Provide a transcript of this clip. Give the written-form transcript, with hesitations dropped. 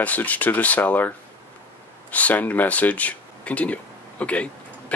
Message to the seller. Send message. Continue. Okay.